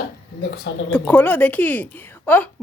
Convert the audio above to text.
দেখো সান্টা। তো খোলো দেখি। ও।